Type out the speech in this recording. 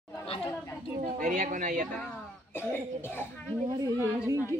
Area को नहीं आता।